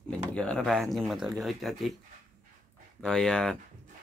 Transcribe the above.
Mình gỡ nó ra nhưng mà tôi gỡ cho chị rồi.